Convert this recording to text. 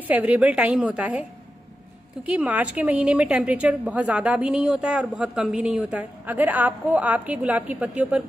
Favourable time होता है, क्योंकि मार्च के महीने में टेम्परेचर बहुत ज़्यादा भी नहीं होता है और बहुत कम भी नहीं होता है। अगर आपको आपके गुलाब की पत्तियों पर